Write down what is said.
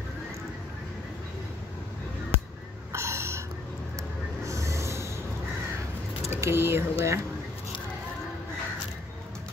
Okay, ये हो गया।